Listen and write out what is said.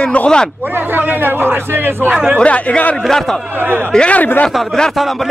Noqdaan. Waraa, iga qari bidaartaada, iga qari bidaartaada, bidaartaada.